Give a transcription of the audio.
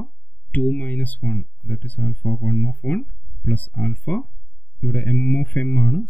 2 minus 1, that is alpha 1 of 1 plus alpha, ഇവിടെ M of M ആണ്.